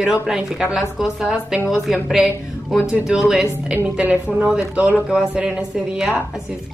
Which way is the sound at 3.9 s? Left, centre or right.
Right.